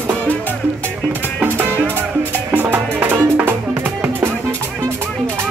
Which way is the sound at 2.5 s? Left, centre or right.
Right.